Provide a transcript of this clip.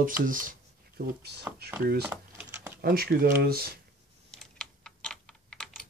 Phillips screws. Unscrew those.